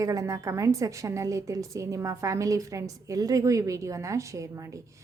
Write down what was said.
Comment ಸೆಕ್ಷನ್ನಲ್ಲಿ ತಿಳಿಸಿ. ನಿಮ್ಮ family, friends ಎಲ್ರಿಗೂ ಈ ವಿಡಿಯೋನ ಶೇರ್ ಮಾಡಿ.